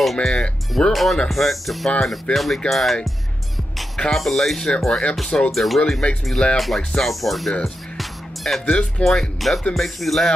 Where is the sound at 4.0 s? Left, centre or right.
Centre.